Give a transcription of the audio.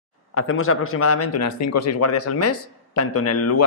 Hacemos aproximadamente unas 5 o 6 guardias al mes, tanto en el